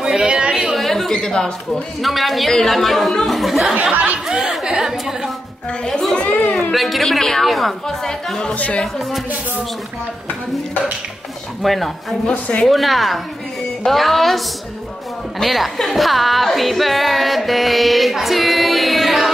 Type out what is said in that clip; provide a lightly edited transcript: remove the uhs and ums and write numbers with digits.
Muy bien, Ari. ¿Por qué te da asco? No, me da miedo. La mano. Me da miedo. En plan, quiero pero me agua. No lo sé. Bueno, una, dos. Daniela. Happy birthday to you.